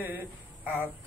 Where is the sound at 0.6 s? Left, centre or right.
Right.